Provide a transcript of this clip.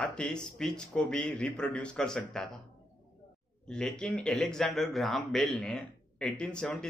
साथ ही स्पीच को भी रिप्रोड्यूस कर सकता था। लेकिन Alexander Graham bell ने 1870।